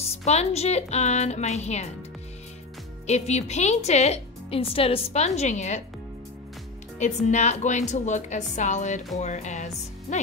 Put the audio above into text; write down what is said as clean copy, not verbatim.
Sponge it on my hand. If you paint it instead of sponging it, it's not going to look as solid or as nice.